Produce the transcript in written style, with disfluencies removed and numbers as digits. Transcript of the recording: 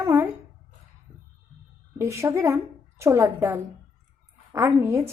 আমার 150 গ্রাম ছোলার ডাল, আর নিয়েছি।